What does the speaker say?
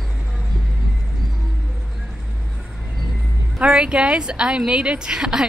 Alright guys, I made it. I